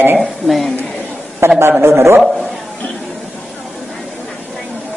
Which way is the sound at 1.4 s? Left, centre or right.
Right.